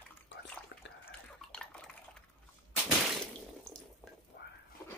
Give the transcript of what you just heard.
Con súng được guys.